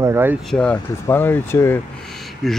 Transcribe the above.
Rajića, Krsmanovićeve i